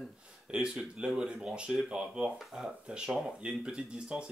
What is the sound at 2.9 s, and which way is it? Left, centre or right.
Speech, centre.